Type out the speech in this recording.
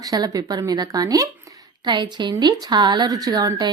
భక్షాల paper మీద కానీ try చేయండి, చాలా రుచిగా ఉంటాయి.